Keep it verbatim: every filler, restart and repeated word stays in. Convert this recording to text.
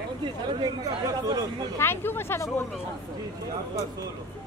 Thank you कशाला बोलतो?